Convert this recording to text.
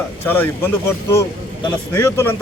చాలా ఇబ్బంది పడుతూ తన స్నేహితులంతా.